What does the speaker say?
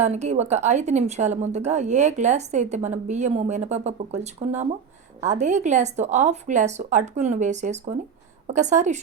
దానికి ఒక 5 నిమిషాల ముందుగా ఏ గ్లాస్ అయితే మనం బియ్యము మినపప్పు కొలుచుకున్నామో అదే గ్లాస్తో హాఫ్ గ్లాసు అటుకులను వేసేసుకొని ఒకసారి.